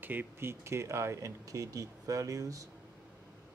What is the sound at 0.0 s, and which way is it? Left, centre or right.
Speech, right.